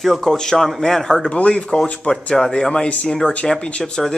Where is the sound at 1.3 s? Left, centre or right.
Left.